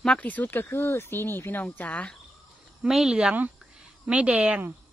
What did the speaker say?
มักที่สุดก็คือสีนี้พี่น้องจ๋า ไม่เหลือง ไม่แดง